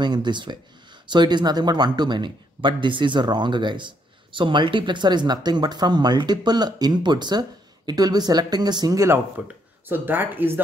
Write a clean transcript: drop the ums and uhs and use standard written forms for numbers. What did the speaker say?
In this way. So it is nothing but one to many, but this is wrong, guys. So multiplexer is nothing but from multiple inputs, it will be selecting a single output. So that is the